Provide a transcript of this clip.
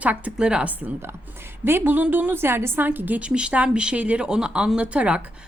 Taktıkları aslında. Ve bulunduğunuz yerde sanki geçmişten bir şeyleri ona anlatarak.